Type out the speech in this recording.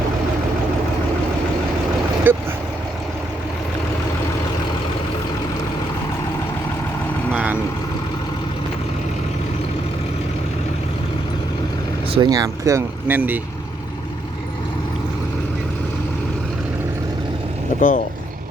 อึ๊บ ประมาณ สวยงามเครื่องแน่นดี แล้วก็